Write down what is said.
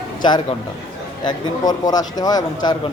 4 ঘন্টা, একদিন পর পর আসতে হয় এবং 4 ঘন্টা।